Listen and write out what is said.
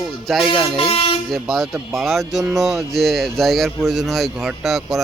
জায়গা নেই, যে বাজারটা বাড়ার জন্য যে জায়গার প্রয়োজন হয় ঘরটা করা।